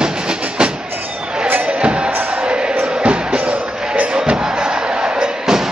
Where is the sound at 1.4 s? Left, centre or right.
Right.